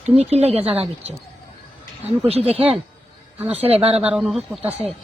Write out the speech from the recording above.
তুমি কি লেগে জায়গা দিচ্ছ? আমি কইছি দেখেন আমার ছেলে বারবার অনুরোধ করতেছে।